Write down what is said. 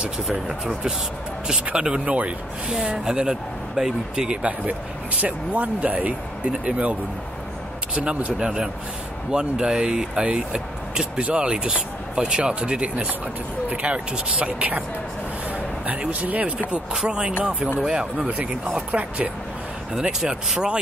Such a thing, I sort of just kind of annoyed. Yeah. And then I'd maybe dig it back a bit. Except one day in Melbourne, so numbers went down, down. One day, I just bizarrely, just by chance, I did it in the characters to say camp. And it was hilarious. People were crying, laughing on the way out. I remember thinking, oh, I've cracked it. And the next day I tried.